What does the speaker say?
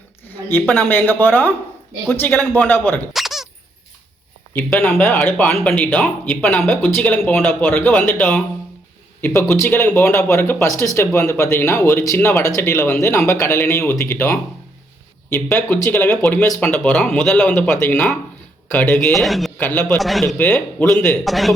இப்போ நம்ம எங்கே போகிறோம்? குச்சிக்கிழங்கு போண்டா போகிறதுக்கு. இப்போ நம்ம அடுப்பை ஆன் பண்ணிட்டோம். இப்போ நம்ம குச்சிக்கிழங்கு போண்டா போடுறதுக்கு வந்துட்டோம். இப்போ குச்சிக்கிழங்கு போண்டா போடுறதுக்கு ஃபஸ்ட்டு ஸ்டெப் வந்து பார்த்திங்கன்னா, ஒரு சின்ன வடச்சட்டியில் வந்து நம்ம கடலெண்ணெயை ஊற்றிக்கிட்டோம். இப்போ குச்சிக்கிழங்கை பொடிமேஸ் பண்ண போகிறோம். முதல்ல வந்து பார்த்திங்கன்னா கடுகு, கடலைப்பருப்பு, உளுந்து. இப்போ